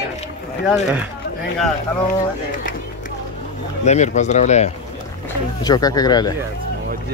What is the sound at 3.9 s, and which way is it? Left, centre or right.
Speech, left.